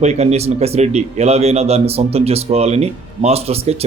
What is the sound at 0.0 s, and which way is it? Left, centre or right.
A man's voice, right.